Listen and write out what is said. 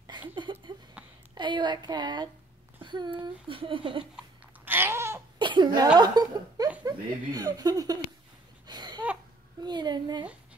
Are you a cat? No. Maybe. You don't know.